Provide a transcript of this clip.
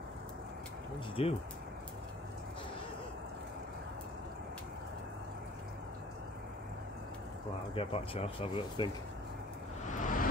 What did you do? Right, I'll get back to you. I'll have a little think.